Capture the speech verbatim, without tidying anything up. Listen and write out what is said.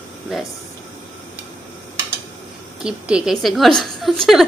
ব্যাস, কিপটে कैसे घर चला।